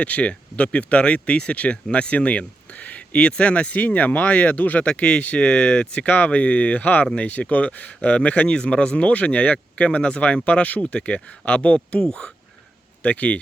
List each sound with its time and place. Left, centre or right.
0.0 s speech: left